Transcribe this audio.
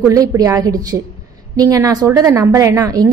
இப்படி ஆகிடுச்சு. நீங்க நான் சொல்றதை நம்பலைன்னா எங்க